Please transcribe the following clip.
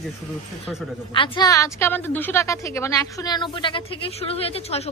শুরু হচ্ছে 600 টাকা। আচ্ছা, আজকে আমাদের 200 টাকা থেকে, মানে 199 টাকা থেকে শুরু হয়েছে 600।